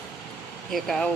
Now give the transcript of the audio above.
એક આવો.